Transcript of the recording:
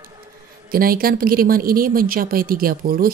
Kenaikan pengiriman ini mencapai 30